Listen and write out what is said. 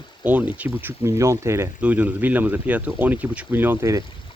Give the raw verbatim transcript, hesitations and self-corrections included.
on iki buçuk milyon T L. Duyduğunuz villamızın fiyatı on iki buçuk milyon T L.